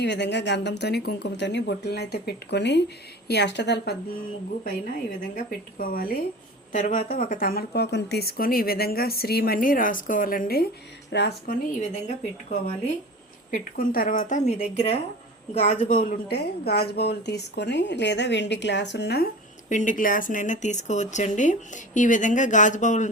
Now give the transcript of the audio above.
ఈ విధంగా గంధంతో కుంకుమతోని బొట్టులను అయితే పెట్టుకొని ఈ అష్టదళ పద్మ ముగ్గు పైన ఈ విధంగా పెట్టుకోవాలి. తర్వాత ఒక తమలపాకును తీసుకొని ఈ విధంగా శ్రీమని రాసుకోవాలండి. రాసుకొని ఈ విధంగా పెట్టుకోవాలి. పెట్టుకున్న తర్వాత మీ దగ్గర గాజు బౌల్ ఉంటే గాజు బౌల్ తీసుకొని, లేదా వెండి గ్లాస్ ఉన్న వెండి గ్లాసునైనా తీసుకోవచ్చండి. ఈ విధంగా గాజు బౌల్.